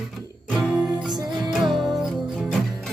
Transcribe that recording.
Ibig sa'yo.